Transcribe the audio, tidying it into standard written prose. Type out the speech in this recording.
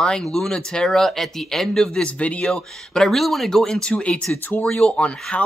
Buying LunaTerra at the end of this video, but I really want to go into a tutorial on how